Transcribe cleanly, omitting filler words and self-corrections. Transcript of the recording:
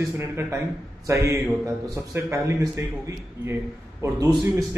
Minute का time चाहिए ही होता है। तो सबसे पहली मिस्टेक होगी ये। और दूसरी मिस्टेक।